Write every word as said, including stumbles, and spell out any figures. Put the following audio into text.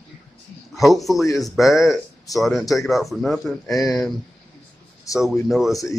Hopefully it's bad, so I didn't take it out for nothing, and so we know it's an